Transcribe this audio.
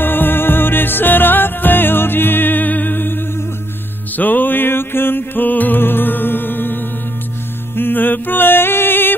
Notice that I failed you, so you can put the blame.